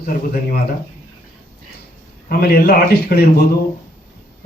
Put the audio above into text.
ಸರ್ಗೂ ಧನ್ಯವಾದ. ಆಮೇಲೆ ಎಲ್ಲ ಆರ್ಟಿಸ್ಟ್ಗಳಿರ್ಬೋದು.